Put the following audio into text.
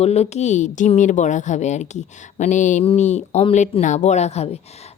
বললো কি ডিমের বড়া খাবে আর কি, মানে এমনি অমলেট না, বড়া খাবে।